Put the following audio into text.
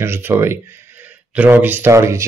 Księżycowej. Drogi Stargate.